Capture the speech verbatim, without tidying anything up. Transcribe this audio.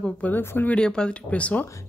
போகுது. Full video பார்த்துட்டு பேசுவோம்.